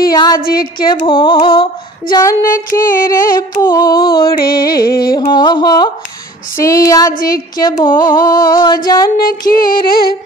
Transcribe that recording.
सिया जी के भोजन खीर पूरी हो, सिया जी के भोजन खीर।